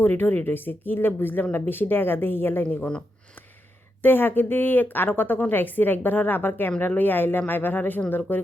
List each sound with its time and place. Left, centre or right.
0.0 s speech: left
4.0 s a woman's voice: left